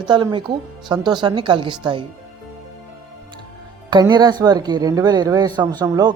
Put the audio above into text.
ఫలితాలు మీకు సంతోషాన్ని కలిగిస్తాయి. కన్యరాశి వారికి 2025 సంవత్సరంలో.